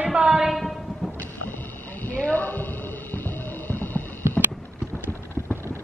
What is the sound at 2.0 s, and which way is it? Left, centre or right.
Music, left.